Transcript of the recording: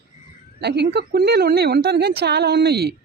నాకు ఇంకా కుండీలు ఉన్నాయి ఉంటాను కానీ చాలా ఉన్నాయి.